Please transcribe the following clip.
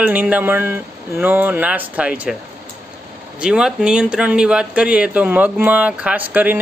નિંદામણનો નાશ થાય છે. જીવાત નિયંત્રણની વાત કરીએ તો મગમાં ખાસ કરીને.